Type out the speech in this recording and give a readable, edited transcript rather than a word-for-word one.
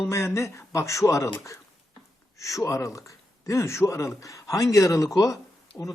Olmayan ne? Bak şu aralık. Şu aralık. Değil mi? Şu aralık. Hangi aralık o? Onu